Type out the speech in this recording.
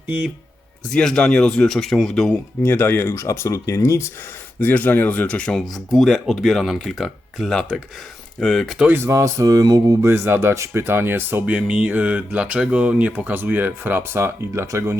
I zjeżdżanie rozdzielczością w dół nie daje już absolutnie nic. Zjeżdżanie rozdzielczością w górę odbiera nam kilka klatek. Ktoś z Was mógłby zadać pytanie sobie mi, dlaczego nie pokazuję Frapsa i dlaczego